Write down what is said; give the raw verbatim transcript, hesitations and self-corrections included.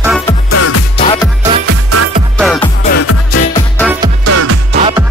(no speech)